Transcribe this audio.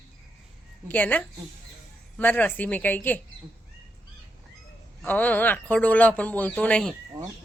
કે ના મારે રસી મેં કઈ કે. હા, આખો ડોલો પણ બોલતો નહીં.